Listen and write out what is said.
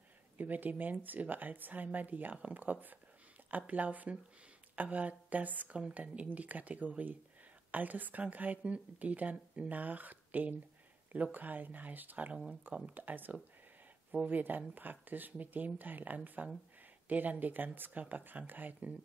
Über Demenz, über Alzheimer, die ja auch im Kopf ablaufen. Aber das kommt dann in die Kategorie Alterskrankheiten, die dann nach den lokalen Heilstrahlungen kommt. Also wo wir dann praktisch mit dem Teil anfangen, der dann die Ganzkörperkrankheiten